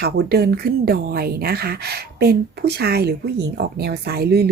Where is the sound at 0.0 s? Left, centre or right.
Right.